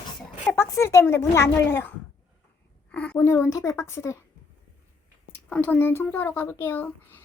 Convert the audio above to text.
있어요. 박스 때문에 문이 안 열려요. 오늘 온 택배 박스들. 그럼 저는 청소하러 가볼게요.